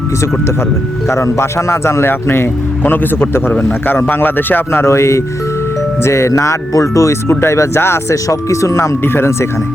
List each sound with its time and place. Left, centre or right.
1.0 s speech: left
4.9 s speech: left
9.0 s speech: left